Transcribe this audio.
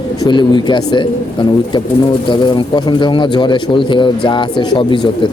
শরীরে উইক আছে, কারণ উইকটা পূর্ণ করতে হবে, কারণ পশম যখন ঝরে শরীর থেকে যা আছে সবই ঝরতে।